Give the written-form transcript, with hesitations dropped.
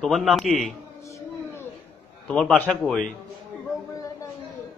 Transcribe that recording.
তোমার নাম কি? সুমি। তোমার বাসা কই? বগুড়াডাঙ্গি।